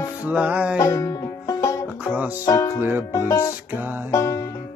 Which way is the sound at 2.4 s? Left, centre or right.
Left.